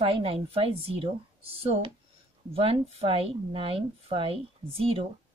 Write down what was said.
5950. So 15950.